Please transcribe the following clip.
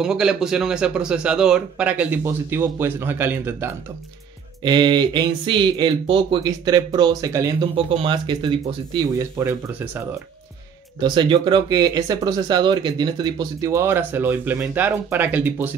Supongo que le pusieron ese procesador para que el dispositivo pues no se caliente tanto. En sí, el Poco X3 Pro se calienta un poco más que este dispositivo y es por el procesador. Entonces yo creo que ese procesador que tiene este dispositivo ahora se lo implementaron para que el dispositivo